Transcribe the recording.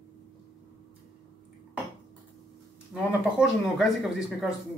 Ну, она похожа, но газиков здесь, мне кажется,